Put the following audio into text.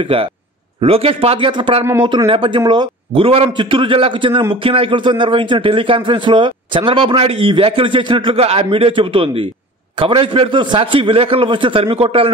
లోకేష్ పాదయాత్ర ప్రారంభమవుతున్న నేపథ్యంలో గురువారం చిత్తూరు జిల్లాకు చెందిన ముఖ్య నాయకులతో నిర్వహించిన టెలికాన్ఫరెన్స్ లో చంద్రబాబు నాయుడు ఈ వ్యాఖ్యలు చేసినట్లుగా ఆ మీడియా చెబుతోంది. కవరేజ్ పేరుతో సాక్షి విలేకరులు వస్తే తరిమికొట్టాలని.